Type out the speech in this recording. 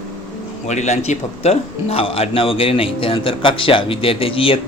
वडिलांचे फक्त नाव, आडनाव वगैरे नाही. त्यानंतर कक्षा, विद्यार्थ्याची इयत्ता.